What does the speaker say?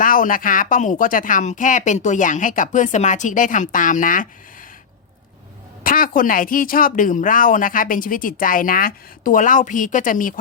ล้านะคะป้าหมูก็จะทำแค่เป็นตัวอย่างให้กับเพื่อนสมาชิกได้ทำตามนะ ถ้าคนไหนที่ชอบดื่มเหล้านะคะ เป็นชีวิตจิตใจนะ ตัวเหล้าพีชก็จะมี